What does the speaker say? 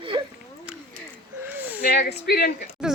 Experience.